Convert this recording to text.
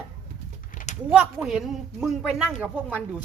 กูว่ากูเห็นมึงไปนั่งกับพวกมันอยู่